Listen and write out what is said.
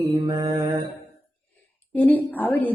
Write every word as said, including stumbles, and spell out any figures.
ഇനി അവർ.